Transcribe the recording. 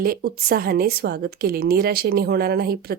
उत्साहाने स्वागत केले. निराशेने होणार नाही.